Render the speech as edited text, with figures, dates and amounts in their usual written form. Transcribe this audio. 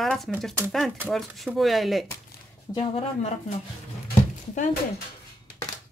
Ma jirto, mafahanti? Waa la isku shubooyahay le, jahbaraar ma rabno, mafahanteen?